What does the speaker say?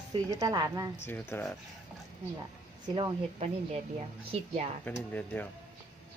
ซื้ออยู่ตลาดมา ซื้อตลาด นั่นล่ะสิลองเฮ็ดปลานิลแดดเดียว คิดอยาก ปลานิลแดดเดียว.